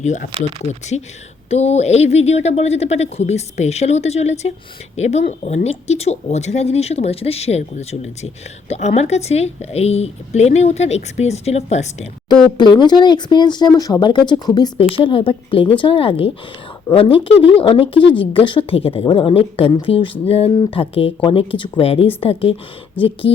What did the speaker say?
Video upload করছি। তো এই ভিডিওটা বলা যেতে পারে খুবই স্পেশাল হতে চলেছে এবং অনেক কিছু অজানা জিনিসও তোমাদের সাথে শেয়ার করতে চলেছি। তো আমার কাছে এই প্লেনে ওঠার এক্সপিরিয়েন্স ছিল ফার্স্ট টাইম। তো প্লেনে চড়ার এক্সপিরিয়েন্সটা যেমন সবার কাছে খুবই স্পেশাল হয়, বাট প্লেনে চড়ার আগে অনেকেরই অনেক কিছু জিজ্ঞাসা থেকে থাকে, মানে অনেক কনফিউশন থাকে, অনেক কিছু কোয়ারিজ থাকে যে কী।